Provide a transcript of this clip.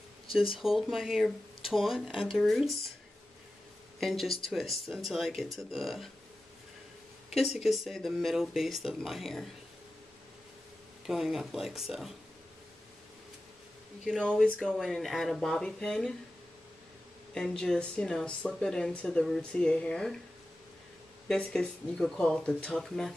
Just hold my hair taut at the roots and just twist until I get to the, I guess you could say the middle base of my hair, going up like so. You can always go in and add a bobby pin and just, you know, slip it into the roots of your hair. I guess you could call it the tuck method.